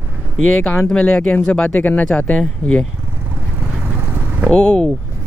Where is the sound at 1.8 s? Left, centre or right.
Left.